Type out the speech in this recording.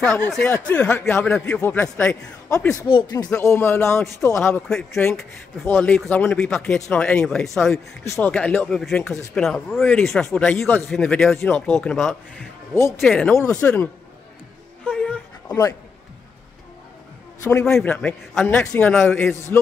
Travels here. I do hope you're having a beautiful, blessed day. I've just walked into the Ormeau Lounge, just thought I'd have a quick drink before I leave because I'm going to be back here tonight anyway. So just thought I'd get a little bit of a drink because it's been a really stressful day. You guys have seen the videos, you know what I'm talking about. Walked in and all of a sudden, hiya. I'm like, somebody waving at me. And next thing I know is this